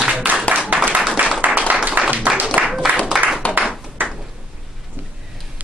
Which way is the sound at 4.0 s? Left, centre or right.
Right.